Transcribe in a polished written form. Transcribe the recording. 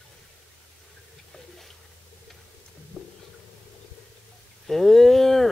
All